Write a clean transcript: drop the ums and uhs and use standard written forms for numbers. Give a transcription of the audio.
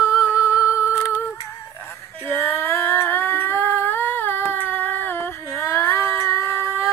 Yeah.